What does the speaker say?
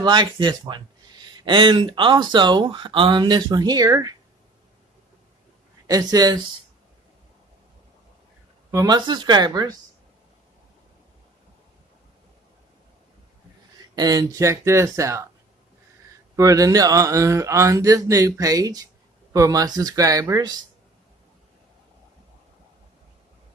Like this one. And also, on this one here, it says, for my subscribers, and check this out. For the on this new page, for my subscribers.